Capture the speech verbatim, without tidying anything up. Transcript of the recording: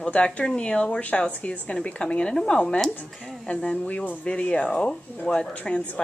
Well, Doctor Neil Warshawsky is going to be coming in in a moment, Okay. And then we will video what transpires.